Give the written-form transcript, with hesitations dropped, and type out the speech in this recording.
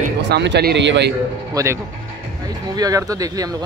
वो सामने चली रही है भाई, वो देखो। इस मूवी वगैरह तो देख ली हम लोगों।